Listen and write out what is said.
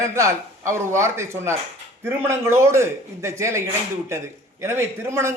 என்றால் அவர் ஒரு வார்த்தை சொன்னார், திருமணங்களோடு இந்த சேலை இணைந்து விட்டது. எனவே திருமண.